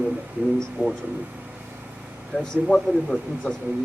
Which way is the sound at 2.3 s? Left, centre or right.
Centre.